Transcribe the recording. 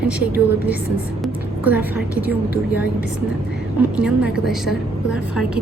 Hani şey diyor olabilirsiniz, o kadar fark ediyor mudur ya gibisinden. Ama inanın arkadaşlar, o kadar fark